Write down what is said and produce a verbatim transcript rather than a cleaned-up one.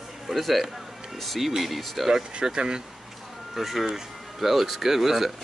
What is that seaweedy stuff? That's chicken. This is... That looks good. What is it?